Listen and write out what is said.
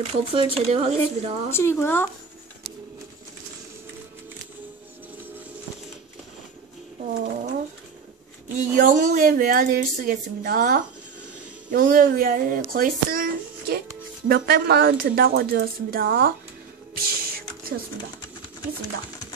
버프를 제대로 하겠습니다. 7이고요. 이 영웅의 메아리를 쓰겠습니다. 영웅의 메아리 거의 쓸 게 몇백만 원 든다고 들었습니다. 들었습니다. 있습니다.